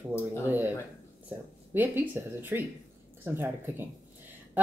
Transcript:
Where we live. Right. So we had pizza as a treat because I'm tired of cooking.